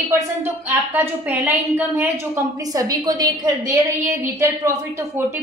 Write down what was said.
Percent तो आपका जो पहला इनकम है जो कंपनी सभी को दे रही है रिटेल प्रॉफिट, तो 40।